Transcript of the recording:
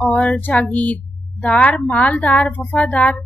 और जागीरदार, मालदार, वफादार।